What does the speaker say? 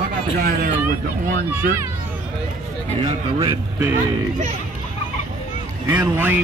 How about the guy there with the orange shirt? You got the red pig. And lane.